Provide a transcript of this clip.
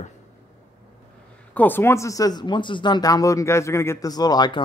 Cool. So once it's done downloading, guys, you're gonna get this little icon.